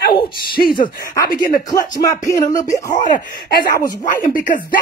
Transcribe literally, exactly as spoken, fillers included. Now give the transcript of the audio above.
Oh, Jesus. I began to clutch my pen a little bit harder as I was writing because that